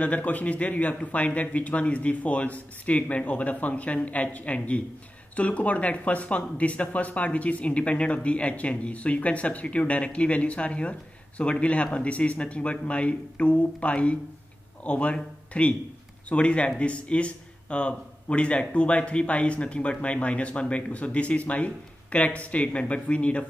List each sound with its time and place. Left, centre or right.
0.0 s speech: left